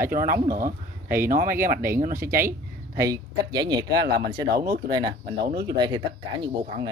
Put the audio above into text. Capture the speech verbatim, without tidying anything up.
Cho nó nóng nữa thì nó mấy cái mạch điện nó sẽ cháy. Thì cách giải nhiệt á, là mình sẽ đổ nước vô đây nè, mình đổ nước vô đây thì tất cả những bộ phận này.